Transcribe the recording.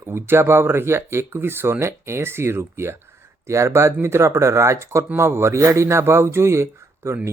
ઊંચા ભાવ રહ્યા 2180 રૂપિયા. ત્યારબાદ મિત્રો, આપણે રાજકોટમાં વરિયાળીના ભાવ જોઈએ તો.